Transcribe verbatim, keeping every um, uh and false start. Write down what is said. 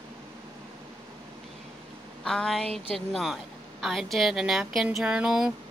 I did not. I did a napkin journal.